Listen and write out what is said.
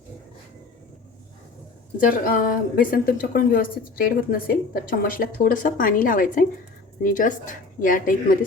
जर बेसन तुमच्याकडून व्यवस्थित स्प्रेड होत नसेल तर चम्मचला थोडंसं पाणी लावायचं आहे आणि जस्ट या टाईपमध्ये.